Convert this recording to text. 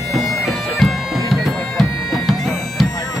(no speech)